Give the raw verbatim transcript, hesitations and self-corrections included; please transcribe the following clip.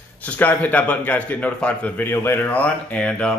Subscribe, hit that button, guys, get notified for the video later on, and um,